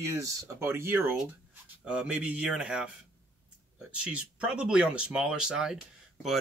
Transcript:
She is about a year old, maybe a year and a half. She's probably on the smaller side, but